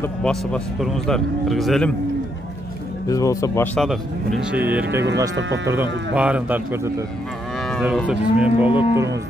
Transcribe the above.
Басып басып туруңуздар, кыргыз элим. Биз болсо баштадык. Биринчи эркек ургач торпоктордон баарын тартып көрсөтөбүз. Сиздер болсо биз менен болуп туруңуздар.